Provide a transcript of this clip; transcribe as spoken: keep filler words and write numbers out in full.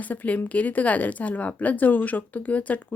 जास्त फ्लेम केली तर गाजरचा हलवा आपला जळू शकतो किंवा चटकू.